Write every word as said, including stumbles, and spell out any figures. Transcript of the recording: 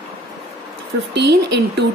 fifteen into.